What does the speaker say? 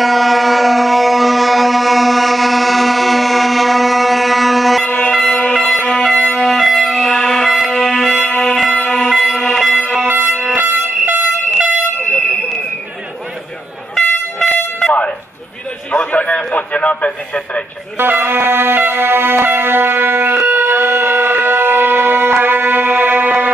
Mare. Nu să ne împuținăm pe zi ce trece.